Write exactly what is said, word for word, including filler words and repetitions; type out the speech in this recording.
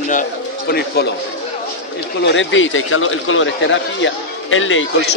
Con il colore. Il colore è vita, il, calo- il colore è terapia, e lei col suo